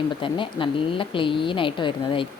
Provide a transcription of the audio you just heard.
തന്നെ നല്ല ക്ലീനായിട്ട് വരുന്നതായിരിക്കും.